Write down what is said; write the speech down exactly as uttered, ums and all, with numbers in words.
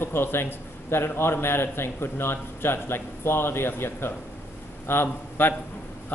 Difficult things that an automated thing could not judge, like the quality of your code. Um, but.